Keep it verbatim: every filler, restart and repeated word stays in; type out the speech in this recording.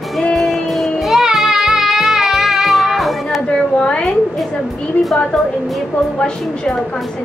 Yay! Yeah! Another one is a baby bottle and nipple washing gel concentrate.